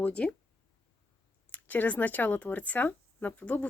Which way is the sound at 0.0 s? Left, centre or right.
Left.